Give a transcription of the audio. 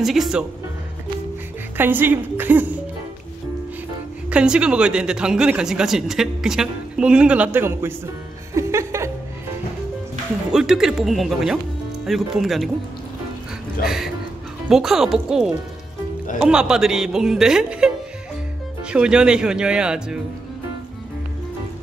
간식 있어. 간식을 먹어야 되는데 당근에 간식 가지는데 그냥 먹는 건 라떼가 먹고 있어. 뭐 얼떨결에 뽑은 건가 그냥? 알고 뽑은 게 아니고? 모카가 뽑고 엄마 아빠들이 먹는데 효녀네 효녀야 아주.